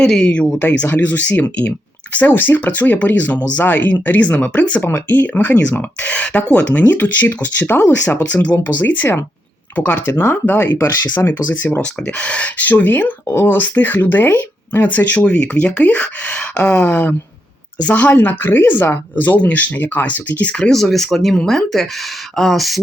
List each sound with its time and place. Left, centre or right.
0.0 s speech: centre
0.9 s speech: left
4.8 s speech: left
8.2 s speech: left
13.2 s speech: left
13.5 s speech: left
18.1 s speech: left
20.7 s speech: centre